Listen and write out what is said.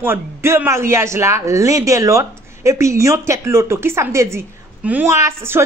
Pran 2 maryaj la, len dè lòt, epi yon tèt loto. Kisa m te di? Mwa.